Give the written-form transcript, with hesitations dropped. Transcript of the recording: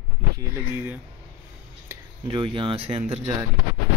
ये लगी हुई है जो यहाँ से अंदर जा रही है।